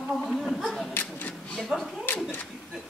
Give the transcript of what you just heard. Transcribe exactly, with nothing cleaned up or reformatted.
Del bosque.